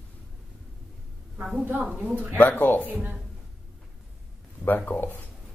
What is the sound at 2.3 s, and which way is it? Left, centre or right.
Speech, left.